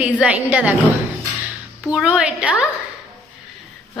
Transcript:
ডিজাইনটা দেখো, পুরো এটা।